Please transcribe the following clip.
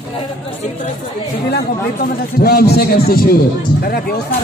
Sige lang, kompleto man sa 12 seconds to shoot. Tara, giusar.